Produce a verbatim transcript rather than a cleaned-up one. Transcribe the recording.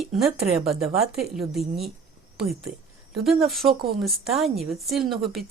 Не треба давати людині пити. Людина в шоковому стані від сильного.